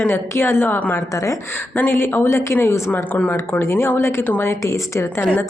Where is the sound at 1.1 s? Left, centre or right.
Left.